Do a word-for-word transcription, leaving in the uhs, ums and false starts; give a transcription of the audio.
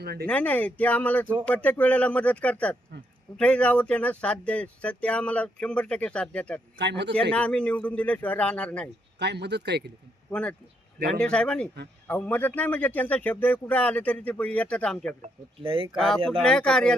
लांडे? नाही नाही ते आम्हाला प्रत्येक वेळेला मदत करतात. हं. कुठेही जावं त्यांना साथ दे स- ते आम्हाला शंभर टक्के साथ देतात. आणि काय मदत काय केली? त्यांना आम्ही निवडून दिल्याशिवाय राहणार नाही. काय मदत काय केली त्यांनी? कोणा लांडे साहेबांनी? हं. अहो, मदत नाही म्हणजे त्यांचा शब्द कुठे आले तरी ते येतात आमच्याकडे. कुठल्याही कार्याला हा, कुठल्याही कार्याला.